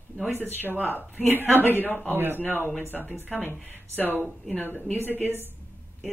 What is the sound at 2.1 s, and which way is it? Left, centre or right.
A woman's voice, right.